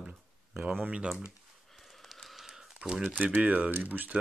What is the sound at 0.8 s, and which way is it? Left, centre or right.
Speech, right.